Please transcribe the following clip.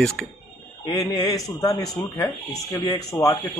ये सुविधा निःशुल्क है। इसके लिए 108 के।